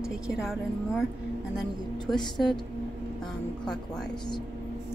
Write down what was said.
Take it out anymore, and then you twist it clockwise.